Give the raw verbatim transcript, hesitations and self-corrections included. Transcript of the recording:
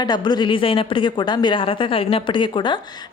డబ్బులు రిలీజ్ అయినప్పటికీ కూడా, మీరు అర్హత కలిగినప్పటికీ కూడా.